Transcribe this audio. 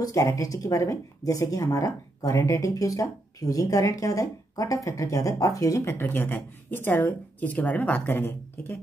कुछ कैरेक्टरिस्टिक के बारे में, जैसे कि हमारा current rating fuse का, फ्यूजिंग करंट क्या होता है, cut off factor क्या होता है और फ्यूजिंग फैक्टर क्या होता है, इस चारों चीज़ के बारे में बात करेंगे, ठीक है।